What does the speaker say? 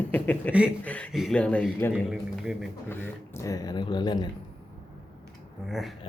อีกเรื่องหนึ่งอีกเรื่องหนึ่ง เรื่องหนึ่งเรื่องหนึ่งดูดิ เอออันนั้นคนละเรื่องกัน นะ